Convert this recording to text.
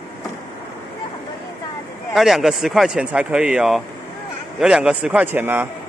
这很多印章啊，姐姐。要两个10块钱才可以哦。有两个10块钱吗？